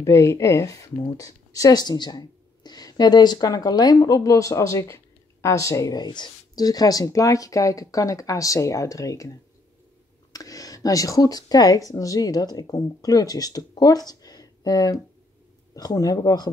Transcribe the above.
BF moet 16 zijn. Ja, deze kan ik alleen maar oplossen als ik AC weet. Dus ik ga eens in het plaatje kijken, kan ik AC uitrekenen? Nou, als je goed kijkt, dan zie je dat ik kom kleurtjes tekort. Groen heb ik al.